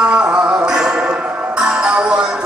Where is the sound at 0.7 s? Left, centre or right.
Centre.